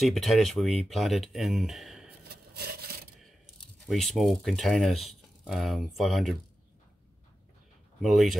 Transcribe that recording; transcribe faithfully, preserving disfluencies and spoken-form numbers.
Seed potatoes will be planted in wee small containers, um, five hundred milliliter.